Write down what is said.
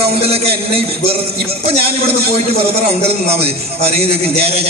റൗണ്ടിലൊക്കെ എന്നെ ഇപ്പൊ ഞാൻ ഇവിടുന്ന് പോയിട്ട് വെറുതെ റൗണ്ടിൽ നിന്നാൽ മതി, ആരെങ്കിലും ചോദിക്കും.